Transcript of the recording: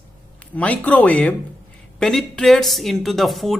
Microwave penetrates into the food.